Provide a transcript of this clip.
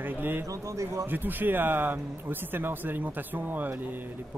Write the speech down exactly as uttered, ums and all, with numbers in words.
Réglé. J'entends des voix. J'ai touché à, au système avancé d'alimentation, les, les